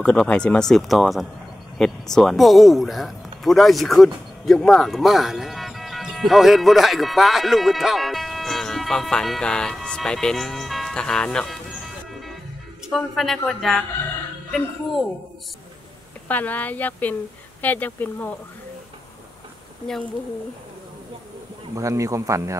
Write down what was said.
ຄິດວ່າໃຜຊິມາສືບຕໍ່ຊັ້ນ ເຮັດສວນ? ບໍ່ຮູ້ແຫຼະ ຜູ້ໃດຊິຄິດຢາກມາກໍມາແຫຼະ ເຮົາເຮັດບໍ່ໄດ້ກໍປະໃຫ້ລູກໃຫ້ເຕົ້າ. ຄວາມຝັນກໍຊິໄປເປັນທະຫານເນາະ. ຄວາມຝັນອະນາຄົດຢາກເປັນຄູ. ຝັນວ່າຢາກເປັນແພດ ຢາກເປັນໝໍ. ຍັງບໍ່ຮູ້. ບໍ່ທັນມີຄວາມຝັນເທື່ອ.